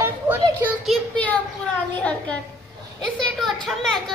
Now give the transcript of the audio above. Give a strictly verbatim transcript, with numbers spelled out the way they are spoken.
वो देखिए उसकी पुरानी हरकत, इससे तो अच्छा मैं।